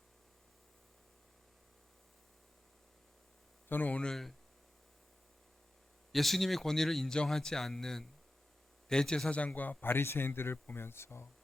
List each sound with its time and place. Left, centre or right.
3.7 s speech: left
4.1 s speech: centre
6.1 s speech: centre
9.6 s speech: left